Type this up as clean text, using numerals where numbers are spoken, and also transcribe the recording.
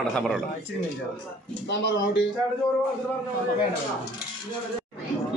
സാമ്പാറുണ്ടോ? സാമ്പാർ വേണോ? വേണ്ട.